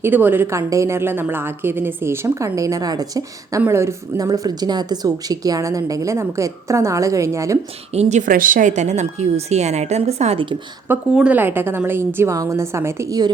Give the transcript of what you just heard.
ഇതുപോലൊരു കണ്ടെയ്നറിൽ നമ്മൾ ആക്കിയതിന് ശേഷം കണ്ടെയ്നർ അടച്ച് നമ്മൾ ഫ്രിഡ്ജിനകത്ത് സൂക്ഷിക്കുകയാണെന്നുണ്ടെങ്കിൽ നമുക്ക് എത്ര നാൾ കഴിഞ്ഞാലും ഇഞ്ചി ഫ്രഷായി തന്നെ നമുക്ക് യൂസ് ചെയ്യാനായിട്ട് നമുക്ക് സാധിക്കും. അപ്പോൾ കൂടുതലായിട്ടൊക്കെ നമ്മൾ ഇഞ്ചി വാങ്ങുന്ന സമയത്ത് ഈ ഒരു